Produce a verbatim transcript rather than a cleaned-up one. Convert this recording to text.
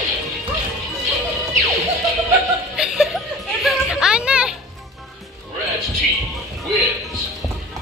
Anne. Red team wins.